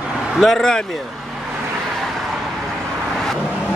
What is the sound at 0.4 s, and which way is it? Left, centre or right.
Speech, centre.